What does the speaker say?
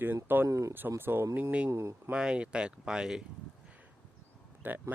ยืนต้นโทรมๆนิ่งๆ ไม่แตกใบ แต่ไม